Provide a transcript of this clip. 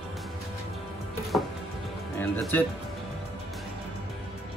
And that's it.